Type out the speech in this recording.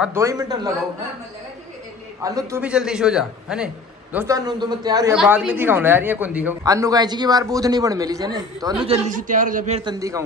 हाँ, 2 ही मिनट लगाओ। अन्नू तू भी जल्दी सो जा, है ना दोस्तों। अन्नू तो मैं तैयार हुआ बाद में दिखाऊंगा यार, ये कौन दिखाऊं। अन्नू का की बार बूथ नहीं बन मिली ना, तो अन्नू जल्दी से तैयार हो जा, फिर तन दिखाऊं।